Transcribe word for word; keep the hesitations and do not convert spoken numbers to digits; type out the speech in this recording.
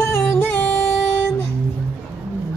Burning.